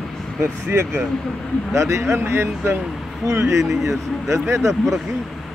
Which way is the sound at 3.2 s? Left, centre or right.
Right.